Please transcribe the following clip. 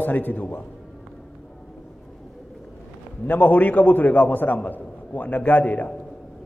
Sanitti duuba. Nama horii qabu ture gaafuma sana ammas naggaadeedha.